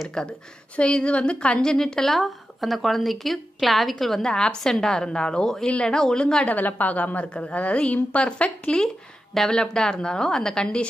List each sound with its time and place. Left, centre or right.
0.1 s a woman's voice: centre
2.1 s a woman's voice: centre
4.3 s a woman's voice: centre
6.4 s a woman's voice: left
8.8 s a woman's voice: centre